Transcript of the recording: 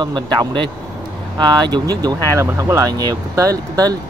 Mình trồng đi, vụ nhất vụ hai là mình không có lời nhiều, tới tới.